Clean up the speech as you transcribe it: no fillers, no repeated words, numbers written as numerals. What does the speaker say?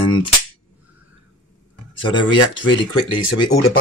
And so they react really quickly. So all the